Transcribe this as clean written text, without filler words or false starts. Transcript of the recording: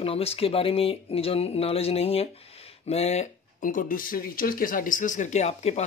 Economics के बारे में जो नॉलेज नहीं है, मैं उनको दूसरे टीचर्स के साथ डिस्कस करके आपके पास।